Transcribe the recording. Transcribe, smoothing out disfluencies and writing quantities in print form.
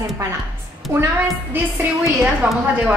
Empanadas. Una vez distribuidas, vamos a llevar